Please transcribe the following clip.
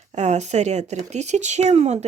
Серія 3000, модель.